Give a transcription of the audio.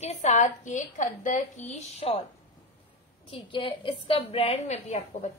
के साथ ये खद्दर की शॉल, ठीक है। इसका ब्रांड मैं भी आपको बता।